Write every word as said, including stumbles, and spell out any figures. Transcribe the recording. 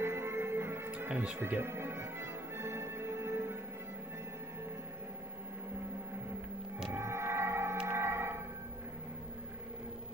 I always forget. All right.